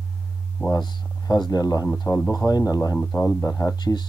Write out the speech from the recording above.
و از فضل الله متعال بخواین. الله متعال بر هر چیز.